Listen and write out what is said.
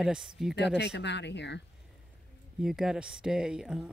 You They'll take them out of here. You gotta stay.